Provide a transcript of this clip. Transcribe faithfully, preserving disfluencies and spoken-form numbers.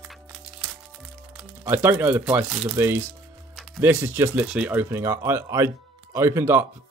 I don't know the prices of these. This is just literally opening up. I, I opened up.